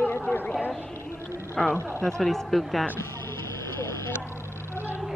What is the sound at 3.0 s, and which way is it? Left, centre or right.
Vehicle, left.